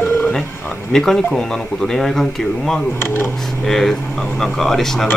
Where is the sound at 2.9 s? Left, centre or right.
Left.